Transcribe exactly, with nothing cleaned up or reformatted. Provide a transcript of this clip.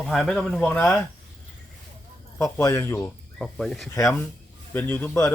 หายไม่ต้องเป็นห่วงนะ พ่อครัวยังอยู่ ครอบครัว แถมเป็นยูทูบเบอร์